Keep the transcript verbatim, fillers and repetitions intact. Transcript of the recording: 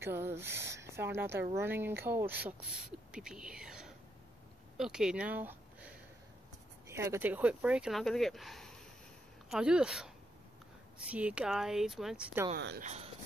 Because I found out that running in cold sucks pee pee. Okay, now, yeah, I gotta take a quick break and I'm gonna get, I'll do this. See you guys when it's done.